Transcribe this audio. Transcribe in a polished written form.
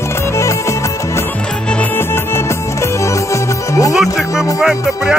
Улучихме момента, приятели.